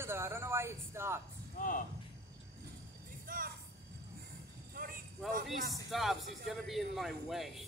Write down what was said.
Though I don't know why he stopped. Oh. Well, if he stops, he's gonna be in my way.